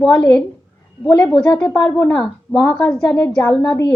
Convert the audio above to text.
বলেন, বলে বোঝাতে পারবো না, মহাকাশযানের জানলা দিয়ে।